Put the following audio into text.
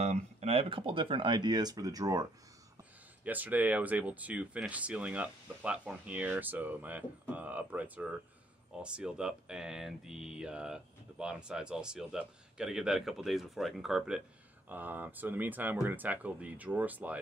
And I have a couple different ideas for the drawer. Yesterday I was able to finish sealing up the platform here, so my uprights are all sealed up and the bottom side's all sealed up. Got to give that a couple days before I can carpet it. So in the meantime, we're going to tackle the drawer slide.